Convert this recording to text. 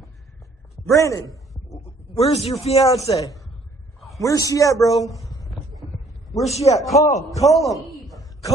Brandon, where's your fiance? Where's she at, bro? Where's she at? Call him.